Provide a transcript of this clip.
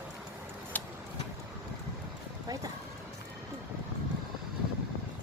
ไปจ้ะ